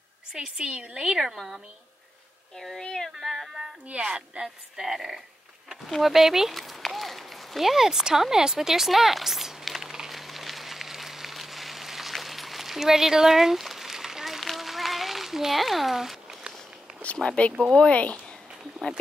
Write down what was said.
Say see you later, Mommy. See you later, Mama. Yeah, that's better. What, baby? Yeah, it's Thomas with your snacks. You ready to learn? Yeah. It's my big boy. My